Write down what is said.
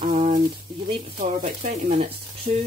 And you leave it for about 20 minutes to prove.